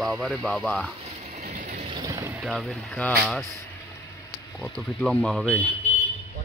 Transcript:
বাবারে বাবা, ডাবের গাছ কত ফিট লম্বা হবে।